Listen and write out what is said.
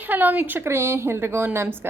Hello ವೀಕ್ಷಕರೇ, ಎಲ್ರಿಗೂ ನಮಸ್ಕಾರ.